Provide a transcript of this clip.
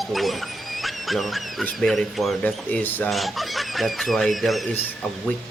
Poor, no, is very poor. That's why there is a weak.